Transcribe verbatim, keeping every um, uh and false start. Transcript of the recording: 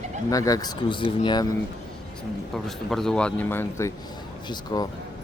Mega ekskluzywnie, m, po prostu bardzo ładnie mają tutaj wszystko.